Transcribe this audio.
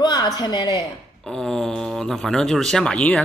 啊才买的。哦，那反正就是先把音乐。